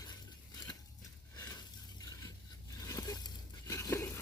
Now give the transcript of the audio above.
(no speech)